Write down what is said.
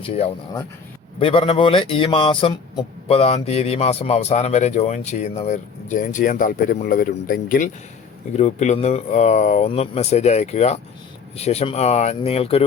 ചെയ്യാവുന്നതാണ്. അപ്പോൾ ഈ പറഞ്ഞ പോലെ ഈ മാസം 30-ാം തീയതി, ഈ മാസം അവസാനം വരെ ജോയിൻ ചെയ്യാൻ താല്പര്യമുള്ളവരുണ്ടെങ്കിൽ ഗ്രൂപ്പിലൊന്ന് മെസ്സേജ് അയക്കുക. ശേഷം നിങ്ങൾക്കൊരു